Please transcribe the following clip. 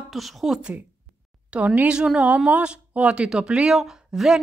Τους Χούθι. Τονίζουν όμως ότι το πλοίο δεν